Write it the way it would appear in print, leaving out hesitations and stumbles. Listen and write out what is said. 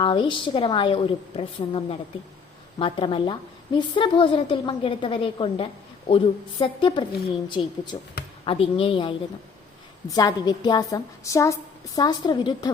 ആവേശകരമായ ഒരു പ്രസംഗം നടത്തി. മാത്രമല്ല, മിശ്രഭോജനത്തിൽ പങ്കെടുത്തവരെ കൊണ്ട് ഒരു സത്യപ്രതിജ്ഞയും ചെയ്യിപ്പിച്ചു. അതിങ്ങനെയായിരുന്നു: ജാതി വ്യത്യാസം ശാസ്ത്രവിരുദ്ധവും.